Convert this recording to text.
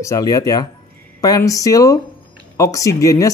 Bisa lihat ya, pensil oksigennya.